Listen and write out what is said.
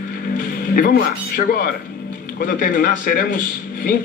E vamos lá, chegou a hora. Quando eu terminar, seremos 20.